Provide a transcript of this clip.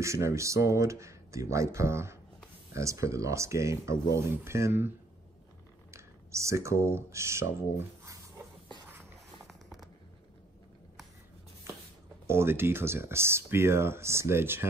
Revolutionary sword, the wiper, as per the last game, a rolling pin, sickle, shovel, all the details here, a spear, sledgehammer.